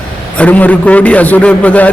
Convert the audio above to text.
அருமரு கோடி அசுரர்.